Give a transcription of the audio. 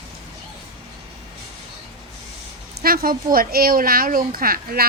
ถ้าเขาปวดเอวร้าวลงขา